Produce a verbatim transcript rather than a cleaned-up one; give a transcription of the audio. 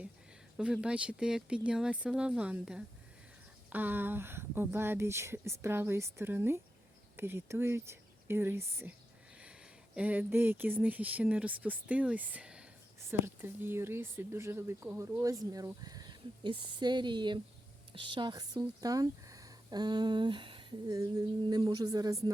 Ви бачите, як піднялася лаванда, а обабіч з правої сторони квітують іриси. Деякі з них ще не розпустились, сортові іриси дуже великого розміру. Із серії Шах Султан, не можу зараз.